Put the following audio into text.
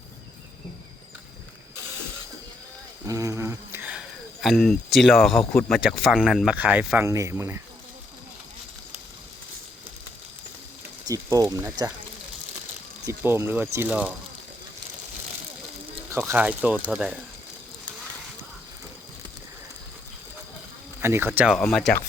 อันจิหล่อเขาขุดมาจากฝั่งนั้นมาขายฝั่งนี่มึงนะ จิโปมนะจ๊ะ จิโปมหรือว่าจิหล่อ เขาขายโตเท่าใด อันนี้เขาเจ้าเอามาจาก